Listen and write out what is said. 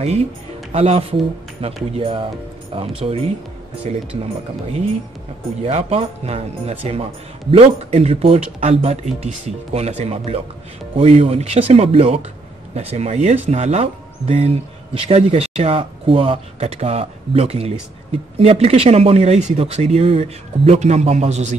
Hii, alafu nakuja, sorry, na select namba kama hii, nakuja hapa na nasema block and report Albert ATC. Kwa nasema block. Kwa hiyo nikishasema block, nasema yes na allow, then mshikaji kasha kuwa katika blocking list. Ni application ambayo ni rahisi, itakusaidia wewe kublock namba ambazo.